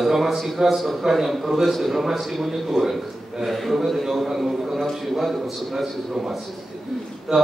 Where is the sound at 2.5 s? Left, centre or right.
Centre.